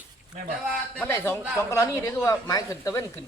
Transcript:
แม่นบ่ มันได้สองกรณีเด้ คือว่าหมายขึ้นตะเว็นขึ้น